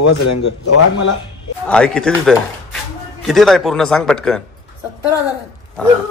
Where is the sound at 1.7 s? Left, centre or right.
Centre.